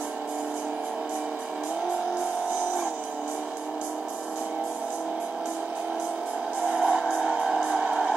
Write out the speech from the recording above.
(no speech)